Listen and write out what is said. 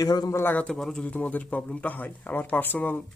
এভাবে তোমরা লাগাতে পারো যদি তোমাদের প্রবলেমটা হয়। আমার পার্সোনাল।